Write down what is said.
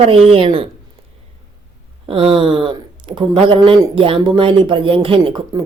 പറയുകയാണ്. കുംഭകർണൻ, ജാമ്പുമാലി, പ്രജംഘൻ,